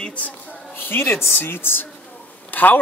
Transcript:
Heated seats, power.